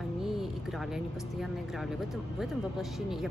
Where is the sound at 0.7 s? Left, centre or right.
Centre.